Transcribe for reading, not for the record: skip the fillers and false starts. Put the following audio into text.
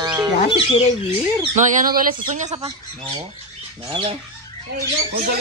Ya se quiere ir. No, ya no duele sus uñas, papá. No, nada.